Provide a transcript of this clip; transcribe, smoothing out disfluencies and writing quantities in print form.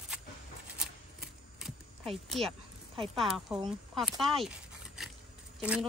ไผ่เกียบ ไผ่ป่าของภาคใต้ จะมีร